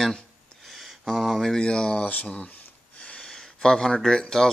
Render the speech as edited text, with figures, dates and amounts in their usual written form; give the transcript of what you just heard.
I don't know, maybe some 500 grit, 1000.